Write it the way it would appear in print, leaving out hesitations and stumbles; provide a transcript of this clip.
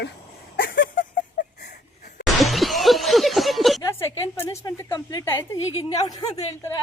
ಈಗ second punishment complete ಆಯ್ತು. ಈಗ ಇನ್ಯಾವ್ದು ಹೇಳ್ತಾರೆ.